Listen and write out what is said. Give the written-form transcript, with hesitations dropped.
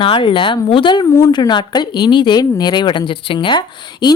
நாளில் முதல் 3 நாட்கள் இனிதே நிறைவடைஞ்சிருச்சுங்க.